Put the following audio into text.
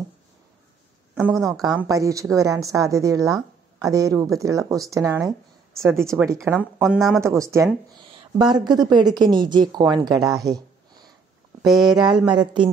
നമുക്ക് നോക്കാം, പരീക്ഷയ്ക്ക് വരാൻ സാധ്യതയുള്ള അതേ രൂപത്തിലുള്ള ക്വസ്റ്റ്യനാണ്, ശ്രദ്ധിച്ച് പഠിക്കണം. ഒന്നാമത്തെ ക്വസ്റ്റ്യൻ, ബർഗദ് പേട് കെ നീചെ കോൻ ഗഡാ ഹെ? പേരാൽ മരത്തിന്റെ.